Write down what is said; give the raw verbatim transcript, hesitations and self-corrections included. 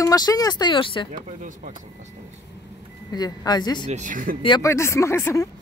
В машине остаешься? Я пойду с Максом останусь. Где? А, здесь? Здесь. Я пойду с Максом.